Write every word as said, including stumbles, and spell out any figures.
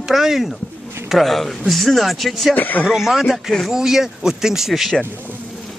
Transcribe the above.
Правильно? Правильно. Значиться, громада керує отим священником.